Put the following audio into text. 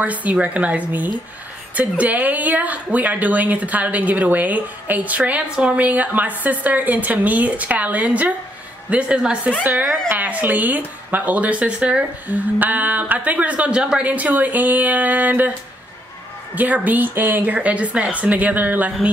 Course you recognize me. Today we are doing, if the title didn't give it away, a transforming my sister into me challenge. This is my sister, Ashley, my older sister. I think we're just gonna jump right into it and get her beat and get her edges snatched and together like me.